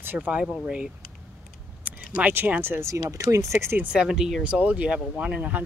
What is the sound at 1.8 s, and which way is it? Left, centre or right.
Speech, right.